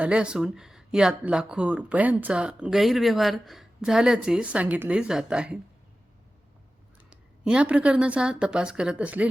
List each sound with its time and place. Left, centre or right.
0.0 s speech: centre
7.1 s speech: centre